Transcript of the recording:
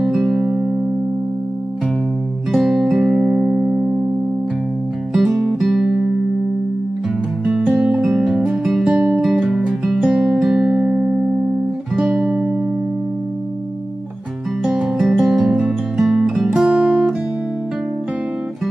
(no speech)